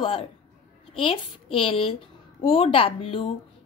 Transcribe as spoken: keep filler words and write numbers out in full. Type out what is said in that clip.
F L O W.